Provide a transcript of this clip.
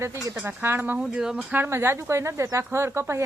હતી કે તમે ખાણમાં શું દીધું? અમે ખાણમાં જાજુ કઈ નથી દેતા, ખર કપાઈ.